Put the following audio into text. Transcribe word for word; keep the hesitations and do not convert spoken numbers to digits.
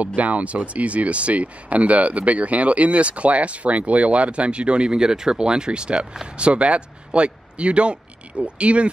Down so it's easy to see. And the, the bigger handle in this class, frankly, a lot of times you don't even get a triple entry step. So that's like, you don't even.